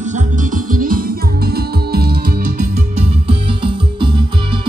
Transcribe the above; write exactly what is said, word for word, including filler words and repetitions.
Sabe de que liga.